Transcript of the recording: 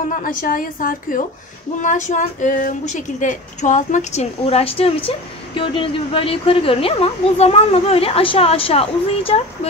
Ondan aşağıya sarkıyor. Bunlar şu an bu şekilde çoğaltmak için uğraştığım için gördüğünüz gibi böyle yukarı görünüyor ama bu zamanla böyle aşağı aşağı uzayacak.